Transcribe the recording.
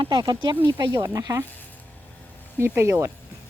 แต่กระเจี๊ยบมีประโยชน์นะคะ มีประโยชน์